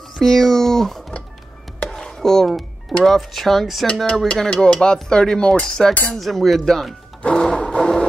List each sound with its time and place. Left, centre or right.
0.2 s speech: centre
3.8 s speech: centre
7.2 s music: centre